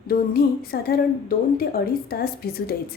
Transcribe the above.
दोन्ही साधारण 2 ते 2.5 तास भिजू द्यायचे.